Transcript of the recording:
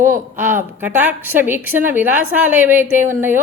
ఆ కటాక్ష వీక్షణ విలాసాలు ఏవైతే ఉన్నాయో.